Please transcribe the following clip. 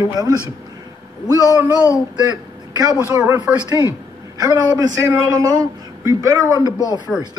Listen, we all know that Cowboys are a run first team. Haven't I all been saying it all along? We better run the ball first.